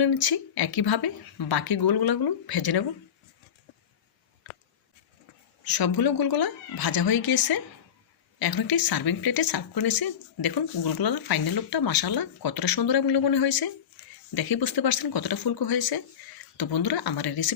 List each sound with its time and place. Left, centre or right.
0.0 s a woman's voice: left
5.6 s a woman's voice: left